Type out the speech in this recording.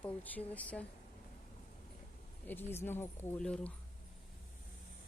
Получилося різного кольору.